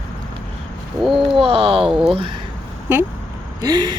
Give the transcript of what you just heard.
Wow.